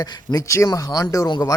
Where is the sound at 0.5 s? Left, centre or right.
Left.